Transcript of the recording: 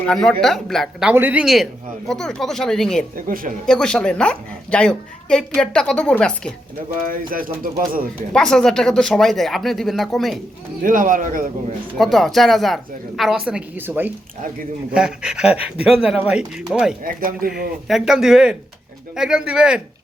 আর নটটা black, double ring এর। হ্যাঁ। কত কত সালের রিং এর? 21 সালে। 21 সালের না? যাই হোক, এই পেয়ারটা কত পড়বে আজকে? এটা ভাই চাইছিলাম তো 5000 টাকা। 5000 টাকা তো সবাই দেয়, আপনি দিবেন না কমে? দিলাম আরো 1000 কমে আছে। কত? 4000? 4000। আরো আছে নাকি কিছু ভাই? আর কি দিব? দিবেন জানা ভাই, ও ভাই। একদম দিব। একদম দিবেন? একদম দিবেন।